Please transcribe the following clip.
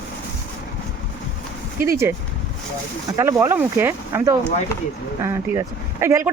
কি দিয়েছে? তাহলে বলো মুখে, আমি তো। হ্যাঁ, ঠিক আছে। এই ভেলকো।